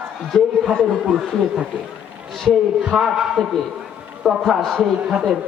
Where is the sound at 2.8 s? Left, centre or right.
Centre.